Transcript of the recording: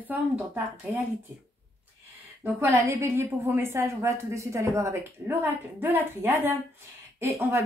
Forme dans ta réalité. Donc voilà les béliers pour vos messages. On va tout de suite aller voir avec l'oracle de la triade. Et on va